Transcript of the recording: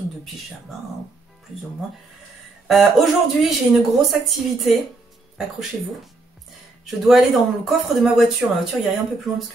De pyjama, hein, plus ou moins. Aujourd'hui, j'ai une grosse activité. Accrochez-vous. Je dois aller dans le coffre de ma voiture. Ma voiture est garée un peu plus loin parce que